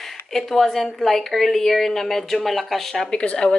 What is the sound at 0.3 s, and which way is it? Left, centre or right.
A woman's voice, centre.